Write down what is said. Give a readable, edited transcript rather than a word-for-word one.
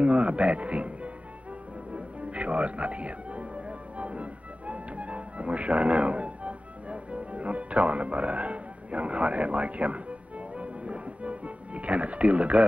Or a bad thing? Shaw's not here. I wish I knew. No telling about a young hothead like him. You cannot steal the girl.